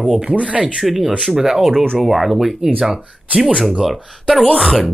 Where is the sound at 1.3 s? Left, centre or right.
Centre.